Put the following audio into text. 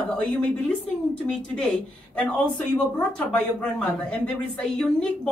Or you may be listening to me today, and also you were brought up by your grandmother, and there is a unique